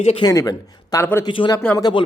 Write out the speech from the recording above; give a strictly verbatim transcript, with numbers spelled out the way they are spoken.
নিজে খেয়ে নেবেন, তারপরে কিছু হলে আপনি আমাকে বলবেন।